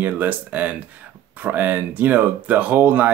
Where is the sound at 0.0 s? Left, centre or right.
Right.